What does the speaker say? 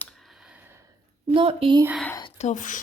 No i to wszystko.